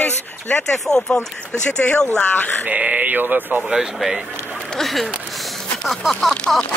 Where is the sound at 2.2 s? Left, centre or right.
Left.